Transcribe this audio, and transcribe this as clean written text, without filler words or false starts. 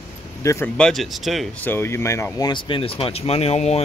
Different budgets too, so you may not want to spend as much money on one.